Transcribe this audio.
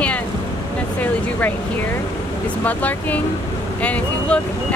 Can't necessarily do right here is mudlarking, and if you look